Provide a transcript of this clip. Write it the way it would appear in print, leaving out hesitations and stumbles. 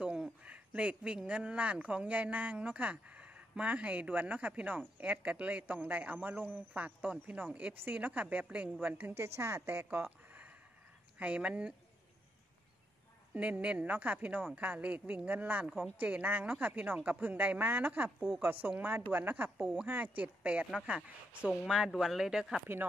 ส่งเลขวิ่งเงินล้านของยายนางเนาะค่ะ มาให้ด่วนเนาะค่ะพี่น้อง แอดก็เลยต้องได้เอามาลงฝากต้อนพี่น้องเอฟซีเนาะค่ะ แบบเร่งด่วนถึงจะช้าแต่ก็ให้มันเน้นๆ เนาะค่ะพี่น้องค่ะ เลขวิ่งเงินล้านของเจ๊นางเนาะค่ะพี่น้อง ก็เพิ่งได้มาเนาะค่ะ ปู่ก็ส่งมาด่วนเนาะค่ะ ปู่ 578 เนาะค่ะ ส่งมาด่วนเลยเด้อค่ะพี่น้อง